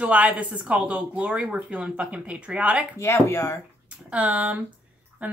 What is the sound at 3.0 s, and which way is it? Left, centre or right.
Speech, left.